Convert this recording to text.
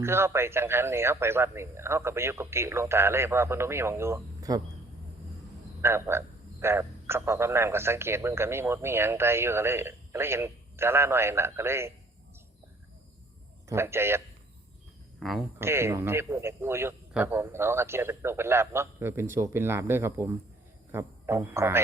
คือเฮาไปจังหันนี่ เฮาไปวัดนี่ เฮาก็ไปอยู่กุฏิหลวงตาเลย เพราะว่าเพิ่นบ่มีหม่องอยู่ ครับ ครับ ก็กับข้าวกับน้ำก็สังเกตเบิ่งก็มีมดมีหยังไต่อยู่ ก็เลยเห็นศาลาน้อยน่ะ ก็เลย ครับ ตั้งใจอยาก เอาครับ เท พี่น้องเนาะ เทพื้นให้ปู่อยู่ ครับ ครับผม เอา อาเจียเป็นโชคเป็นลาภเนาะ เพื่อเป็นโชคเป็นลาภเด้อครับผม ครับ เอา ขอให้